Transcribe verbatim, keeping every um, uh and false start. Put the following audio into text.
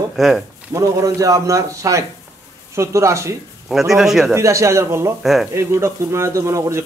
হ্যাঁ। মনে করেন যে আপনার ষাট সত্তর আশি, তিরাশি হাজার। তিরাশি হাজার বললো। হ্যাঁ। এই গরুটা কুরবানিতে মনে করেন যে।